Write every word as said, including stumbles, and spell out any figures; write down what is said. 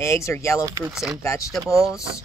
Eggs or yellow fruits and vegetables.